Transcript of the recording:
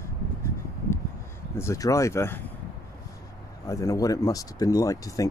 As a driver, I don't know what it must have been like to think